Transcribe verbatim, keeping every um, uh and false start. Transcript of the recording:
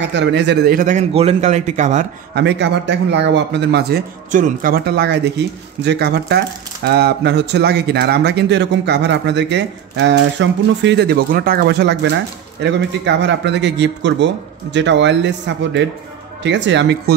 লাগাতে পারবেন। এই যে এটা দেখেন গোল্ডেন কালার একটি কাভার, আমি এই কাভারটা এখন লাগাবো আপনাদের মাঝে। চলুন কাভারটা লাগাই দেখি যে কাভারটা আপনার হচ্ছে লাগে কিনা। আর আমরা কিন্তু এরকম কাভার আপনাদেরকে সম্পূর্ণ ফ্রিতে দেবো, কোনো টাকা পয়সা লাগবে না। এরকম একটি কাভার আপনাদেরকে গিফট করব, যেটা ওয়্যারলেস সাপোর্টেড, ঠিক আছে। আমি খুল।